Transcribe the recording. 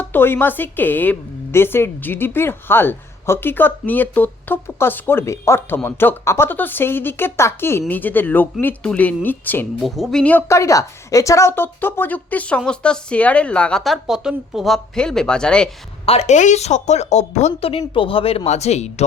ত্রৈমাসিকে দেশের জিডিপির হাল হকিকত নিয়ে তথ্য প্রকাশ করবে অর্থমন্ত্রক। আপাতত সেই দিকে তাকিয়ে নিজেদের লগ্নি তুলে নিচ্ছেন বহু বিনিয়োগকারীরা। এছাড়াও তথ্য প্রযুক্তির সংস্থা শেয়ারের লাগাতার পতন প্রভাব ফেলবে বাজারে। আর এই সকল অভ্যন্তরীণ প্রভাবের মাঝেই।